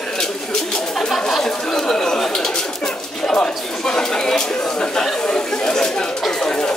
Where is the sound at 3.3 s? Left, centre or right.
Centre.